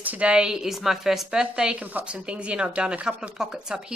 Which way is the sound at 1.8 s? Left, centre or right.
Right.